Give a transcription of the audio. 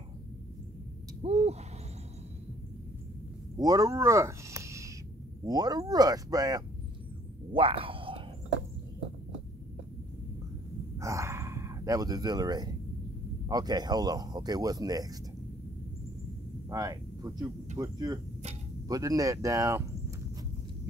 Woo. What a rush. What a rush, man. Wow. That was exhilarating. Okay, hold on. Okay, what's next? All right, put the net down.